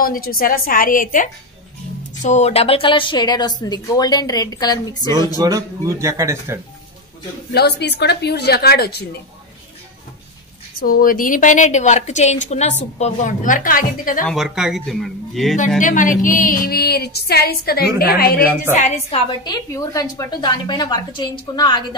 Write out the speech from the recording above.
ఉంది చూసారా శారీ అయితే. So double colour shaded వస్తుంది, gold and red colour mix. Blouse కూడా ప్యూర్ జకాడ్ ఇస్తాడు. బ్లౌజ్ పీస్ కూడా ప్యూర్ జకాడ్ వచ్చింది. సో దీనిపైన వర్క్ చేయించుకున్నా సూపర్ గా ఉంటుంది. వర్క్ ఆగిద్ది కదా? Work ఆగిద్ది madam. ఎందుకంటే మనకి ఇవి రిచ్ శారీస్ కదండి, హై రేంజ్ శారీస్ కాబట్టి ప్యూర్ కంచిపట్టు, దానిపైన వర్క్ చేయించుకున్నా ఆగిద్ది.